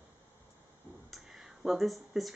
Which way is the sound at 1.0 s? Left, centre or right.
Centre.